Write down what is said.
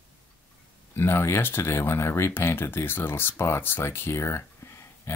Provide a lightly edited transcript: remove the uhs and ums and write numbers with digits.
Now yesterday when I repainted these little spots like here